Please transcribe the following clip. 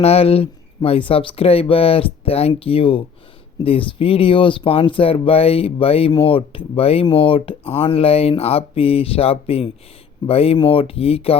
My subscribers, thank you. This video sponsored by Buymote. Buymote online app shopping. Buymote e.